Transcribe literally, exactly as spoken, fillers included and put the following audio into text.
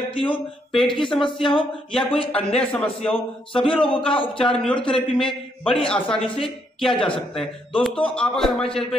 व्यक्ति हो, पेट की समस्या हो या कोई अन्य समस्या हो, सभी रोगों का उपचार न्यूरोथेरेपी में बड़ी आसानी से किया जा सकता है। दोस्तों, आप अगर हमारे चैनल पर